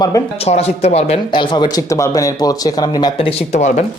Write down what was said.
পারবেন, ছড়া শিখতে পারবেন, অ্যালফাবেট শিখতে পারবেন, এরপর হচ্ছে এখানে আপনি ম্যাথমেটিক্স শিখতে পারবেন।